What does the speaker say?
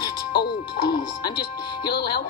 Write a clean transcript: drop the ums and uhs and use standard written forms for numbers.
Oh, please. I'm just your little helper.